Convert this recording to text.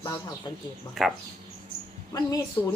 บ่าวเฒ่าสังเกตบ่ ครับ มันมี